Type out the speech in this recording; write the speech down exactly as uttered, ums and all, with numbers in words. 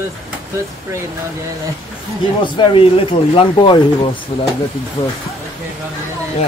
First, first friend on the island. He was very little, young boy he was when I met him first. Okay, on the island. Yeah.